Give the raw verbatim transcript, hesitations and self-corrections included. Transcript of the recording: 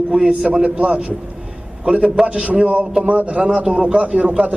Спілкуєшся, вони плачуть. Коли ти бачиш у нього автомат, гранату в руках і рука.